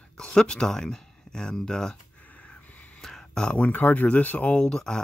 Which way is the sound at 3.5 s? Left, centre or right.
Left.